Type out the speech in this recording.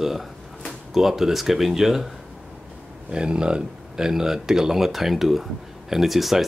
Go up to the scavenger and take a longer time to anesthetize.